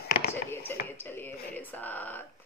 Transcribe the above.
चलिए चलिए चलिए मेरे साथ।